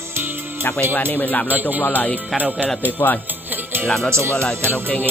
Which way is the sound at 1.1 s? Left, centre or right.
Left.